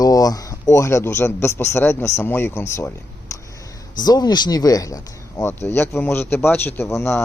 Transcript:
До огляду вже безпосередньо самої консолі. Зовнішній вигляд. От, як ви можете бачити, вона.